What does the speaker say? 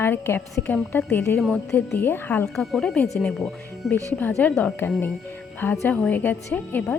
আর ক্যাপসিকামটা তেলের মধ্যে দিয়ে হালকা করে ভেজে নেব, বেশি ভাজার দরকার নেই। ভাজা হয়ে গেছে, এবার।